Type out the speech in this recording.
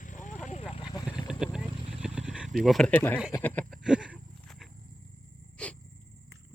โอ้ เท่านี้แหละ ดีกว่าบ่ได้นะ